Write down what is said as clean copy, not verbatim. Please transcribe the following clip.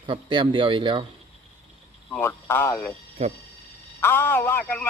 ครับแต้มเดียวอีกแล้ว หมดท่าเลย ครับ อ้าวว่ากัน